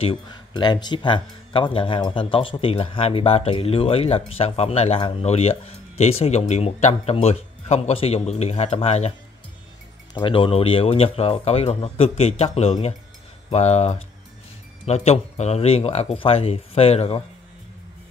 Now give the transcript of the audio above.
Triệu là em ship hàng. Các bác nhận hàng và thanh toán số tiền là 23 triệu. Lưu ý là sản phẩm này là hàng nội địa, chỉ sử dụng điện 100, 110, không có sử dụng được điện 220 nha. Phải đồ nội địa của Nhật rồi các bác rồi, nó cực kỳ chất lượng nha. Và nói chung và nói riêng của Accuphase thì phê rồi các bác.